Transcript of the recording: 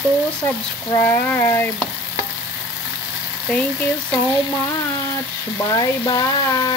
To subscribe. Thank you so much. Bye-bye.